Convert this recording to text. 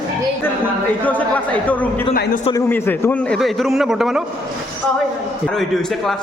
এইটো আছে class 8ৰ room, কিন্তু 9ৰ ছোৱালী সোমাই আছে। তোন এইটো ৰুম নে বৰ্তমানো? আৰু এইটো হৈছে ক্লাছ।